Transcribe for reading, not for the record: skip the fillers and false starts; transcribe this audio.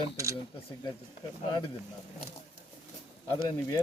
ಅಂತ ಸಿಗ್ನೇಚರ್ ಮಾಡಿದ್ದೀನಿ ನಾನು. ಆದರೆ ನೀವೇನು.